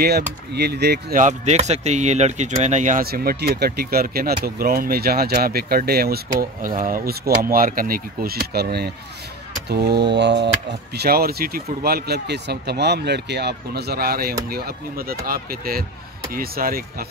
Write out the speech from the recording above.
ये अब ये आप देख सकते हैं, ये लड़के जो है ना यहाँ से मिट्टी इकट्ठी करके ना तो ग्राउंड में जहाँ जहाँ पे खड्डे हैं उसको हमवार करने की कोशिश कर रहे हैं। तो पेशावर city football club के सब तमाम लड़के आपको नज़र आ रहे होंगे, अपनी मदद आपके तहत ये सारे।